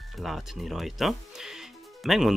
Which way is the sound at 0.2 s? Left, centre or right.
Centre.